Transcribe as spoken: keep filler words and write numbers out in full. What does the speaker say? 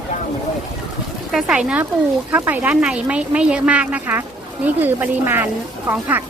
จะใส่เนื้อปูเข้าไปด้านในไม่ไม่เยอะมากนะคะ นี่คือปริมาณของผัก